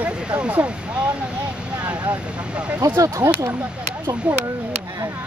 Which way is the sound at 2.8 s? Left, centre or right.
Right.